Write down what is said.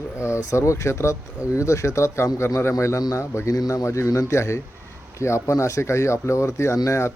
सर्व क्षेत्रात, विविध क्षेत्रात काम करणाऱ्या महिलांना, भगिनींना माझी विनंती आहे की आपण असे काही आपल्यावरती अन्याय.